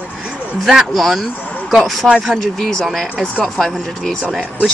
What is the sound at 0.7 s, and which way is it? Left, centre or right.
Speech, centre.